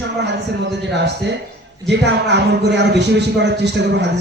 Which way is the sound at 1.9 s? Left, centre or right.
Right.